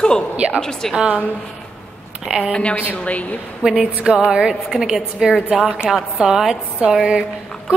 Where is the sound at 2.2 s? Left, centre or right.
Centre.